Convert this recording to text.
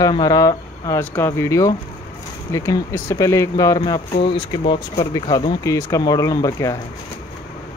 हमारा आज का वीडियो, लेकिन इससे पहले एक बार मैं आपको इसके बॉक्स पर दिखा दूं कि इसका मॉडल नंबर क्या है।